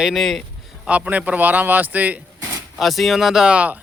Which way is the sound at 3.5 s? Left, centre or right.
Right.